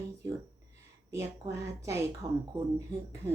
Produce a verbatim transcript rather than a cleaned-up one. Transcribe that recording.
หยุด เรียกว่าใจของคุณฮึกเหิม